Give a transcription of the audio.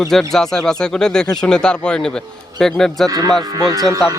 Z যাচাই বাছাই করে দেখে শুনে তারপরে নেবে। প্রেগনেন্ট জাতি মাস বলছেন তার।